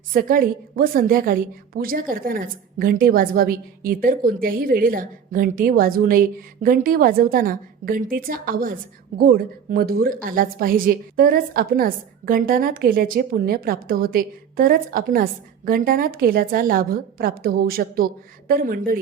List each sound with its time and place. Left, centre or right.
0.1 s a woman's voice: right